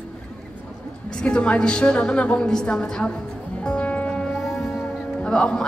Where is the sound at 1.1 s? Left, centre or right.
Centre.